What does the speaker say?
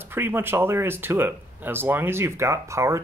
That's pretty much all there is to it. As long as you've got power